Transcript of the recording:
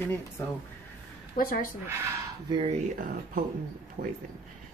In it, so. What's arsenic? Very potent poison.